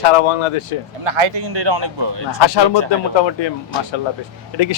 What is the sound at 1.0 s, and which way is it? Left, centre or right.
Speech, right.